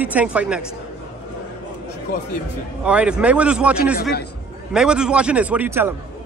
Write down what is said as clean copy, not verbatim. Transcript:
Tank fight next? Shakur Stevenson. All right, if Mayweather's watching this video, Mayweather's watching this, what do you tell him?